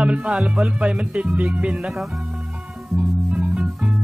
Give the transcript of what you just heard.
มันผ่านพ้นไปมันติดปีกบินนะครับ